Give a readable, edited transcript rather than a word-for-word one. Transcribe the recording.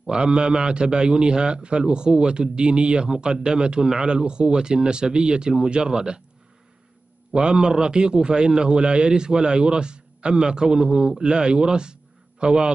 وأما مع تباينها فالأخوة الدينية مقدمة على الأخوة النسبية المجردة. وأما الرقيق فإنه لا يرث ولا يورث، أما كونه لا يورث فواضح.